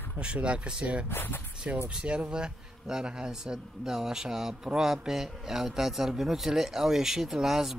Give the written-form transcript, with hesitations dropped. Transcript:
Nu știu dacă se observă, dar hai să dau așa aproape. Ia uitați, albinuțele au ieșit la